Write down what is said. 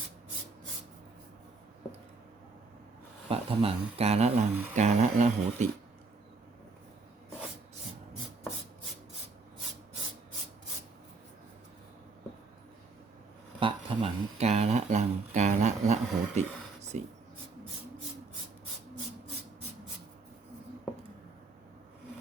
Paṭhamaṃ kālaṃ kālahoti. สาม Paṭhamaṃ kālaṃ kālahoti. สี่